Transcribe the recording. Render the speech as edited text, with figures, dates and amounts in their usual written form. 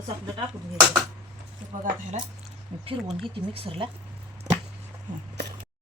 आपलं टाकून घ्यायचं. तर बघा, आता ह्याला मी फिरवून घेते मिक्सरला.